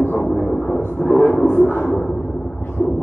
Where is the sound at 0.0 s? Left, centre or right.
Left.